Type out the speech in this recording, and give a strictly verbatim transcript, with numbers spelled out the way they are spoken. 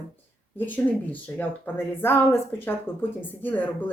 Якщо не більше. Я от понарізала спочатку, і потім сиділа і робила.